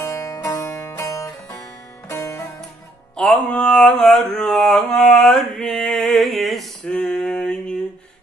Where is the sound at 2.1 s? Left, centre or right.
Left.